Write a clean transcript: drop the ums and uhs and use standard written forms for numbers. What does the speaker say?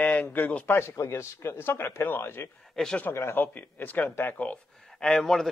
And Google's basically just, it's not going to penalize you. It's just not going to help you. It's going to back off. And one of the